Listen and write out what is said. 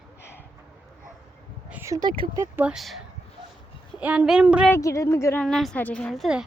Şurada köpek var. Yani benim buraya girdiğimi görenler sadece geldi de.